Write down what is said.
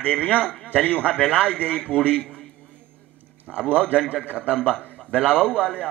देवियां चली वहां बेलाई दे पूड़ी। अब वो झंझट खत्म बा, बेलावा वाले।